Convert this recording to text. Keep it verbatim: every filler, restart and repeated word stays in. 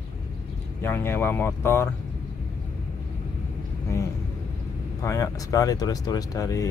Yang nyewa motor. Nih, banyak sekali turis-turis dari.